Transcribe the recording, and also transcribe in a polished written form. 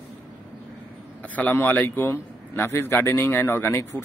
আসসালামু আলাইকুম, Nafis gardening and organic food.